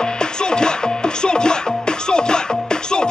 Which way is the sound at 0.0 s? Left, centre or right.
Left.